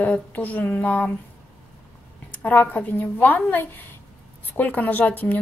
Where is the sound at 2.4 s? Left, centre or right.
Left.